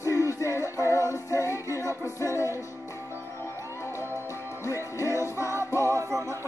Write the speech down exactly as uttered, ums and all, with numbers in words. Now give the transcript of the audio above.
Tuesday, the Earl is taking a percentage. Rick Hill's my boy from the